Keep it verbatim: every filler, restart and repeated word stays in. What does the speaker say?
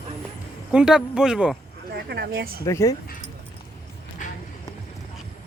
কোনটা বসবো? এখন আমি আসি। দেখি।